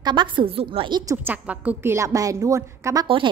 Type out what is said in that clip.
Các bác sử dụng nó ít trục trặc và cực kỳ là bền luôn. Các bác có thể.